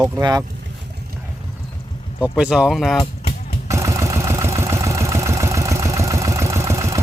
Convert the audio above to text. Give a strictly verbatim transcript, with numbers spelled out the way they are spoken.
ตกนะครับ ตกไปสองนะครับ